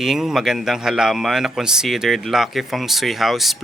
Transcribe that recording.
Magandang halaman na considered lucky feng shui house.